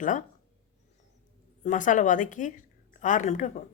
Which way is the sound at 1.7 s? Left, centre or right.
Left.